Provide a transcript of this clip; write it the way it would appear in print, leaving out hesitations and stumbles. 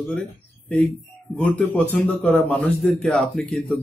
করে এই ঘুরতে পছন্দ করা মানুষদেরকে আপনি কিন্তু।